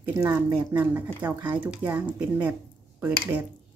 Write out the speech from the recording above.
เป็นร้านแบบนั้นล่ะ เขาเจ้าขายทุกอย่าง เป็นแบบเปิดแบบ